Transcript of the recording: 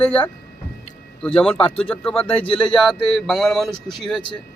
যাক। তো যেমন পার্থ চট্টোপাধ্যায় জেলে যাওয়াতে বাংলার মানুষ খুশি হয়েছে।